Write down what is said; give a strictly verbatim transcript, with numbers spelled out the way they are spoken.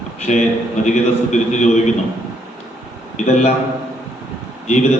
പക്ഷേ നചികേതസ് തിരിച്ചു ചോദിക്കുന്നു, ഇതെല്ലാം ജീവിത.